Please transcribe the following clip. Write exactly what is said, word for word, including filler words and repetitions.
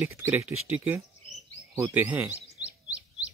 लिखित कैरेक्टरिस्टिक होते हैं।